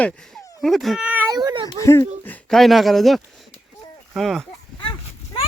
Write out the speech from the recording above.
શું થાય? કાંઈ ના કરે જો. હા.